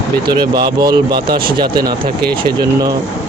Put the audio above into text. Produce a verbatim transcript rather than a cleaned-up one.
ভিতরে বাবল বাতাস যাতে না থাকে সেজন্য।